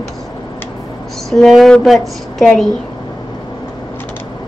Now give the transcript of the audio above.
Slow but steady.